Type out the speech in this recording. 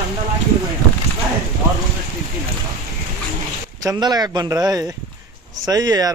चंदा लगा के बन रहा है, सही है यार।